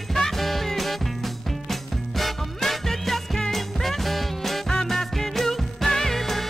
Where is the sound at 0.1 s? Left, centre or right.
Centre.